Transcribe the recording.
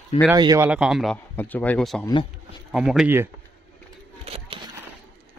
मेरा ये वाला काम रहा। अच्छा भाई वो सामने अमोड़ी है।